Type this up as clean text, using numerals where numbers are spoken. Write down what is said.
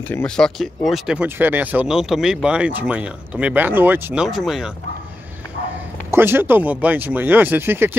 Mas só que hoje teve uma diferença, eu não tomei banho de manhã. Tomei banho à noite, não de manhã. Quando a gente toma banho de manhã, a gente fica aqui.